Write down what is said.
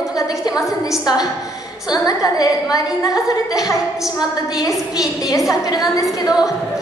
ことができてませんでした。その中で周りに流されて入ってしまった DSP っていうサークルなんですけど、